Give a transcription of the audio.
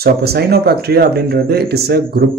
So அப்போ cyanobacteria அப்படின்றது it is a group.